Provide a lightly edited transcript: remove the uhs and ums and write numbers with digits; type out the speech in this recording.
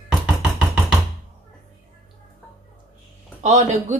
All the good.